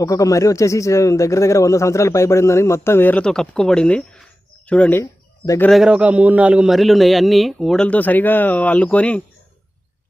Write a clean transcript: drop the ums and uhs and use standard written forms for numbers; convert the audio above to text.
ఒక్కొక్క మర్రి వచ్చేసి దగ్గర దగ్గర 100 సంవత్సరాలు పైబడిందని మొత్తం వేర్లతో కప్పుకోబడింది. చూడండి, దగ్గర దగ్గర ఒక 3-4 మర్రిలు ఉన్నాయి. అన్నీ ఊడలతో సరిగా అల్లుకొని.